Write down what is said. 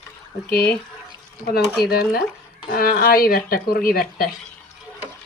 Okay, അപ്പോൾ നമുക്കിതൊന്ന് ആയി വരട്ടെ, കുറുകി വരട്ടെ.